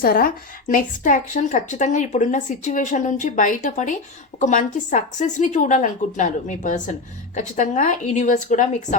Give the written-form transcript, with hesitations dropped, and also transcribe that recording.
సరా, next action ఖచ్చితంగా ఇప్పుడున్న సిచ్యువేషన్ నుంచి బయటపడి ఒక మంచి సక్సెస్ని చూడాలనుకుంటున్నారు మీ పర్సన్. ఖచ్చితంగా యూనివర్స్ కూడా మీకు.